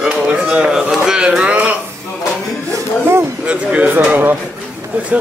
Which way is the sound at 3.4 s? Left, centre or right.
Right.